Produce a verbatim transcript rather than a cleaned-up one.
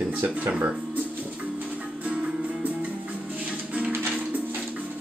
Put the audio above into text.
In September.